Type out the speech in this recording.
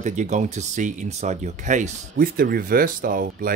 That you're going to see inside your case. With the reverse style blade,